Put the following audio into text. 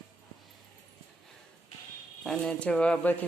અને જો આ બધી.